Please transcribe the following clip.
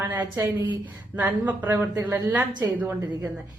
അച്ചായൻ ഈ നന്മ പ്രവൃത്തികളെല്ലാം ചെയ്തുകൊണ്ടിരിക്കുന്നത്.